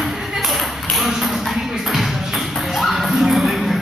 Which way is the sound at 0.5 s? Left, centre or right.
Centre.